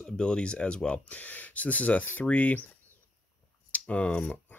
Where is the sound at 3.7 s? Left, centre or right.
Left.